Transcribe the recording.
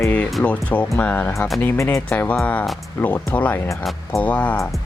โหลดโช้คมานะครับ อันนี้ไม่แน่ใจว่าโหลดเท่าไหร่นะครับ เพราะว่า